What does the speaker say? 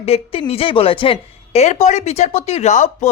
ব্যক্তি নিজেই বলেছেন। এরপরে বিচারপতি রাও।